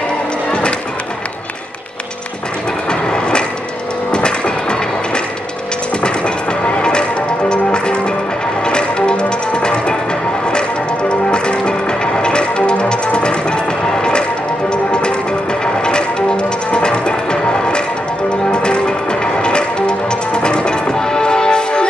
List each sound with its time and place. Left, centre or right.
0.5 s music: left
2.9 s train: left
4.1 s music: left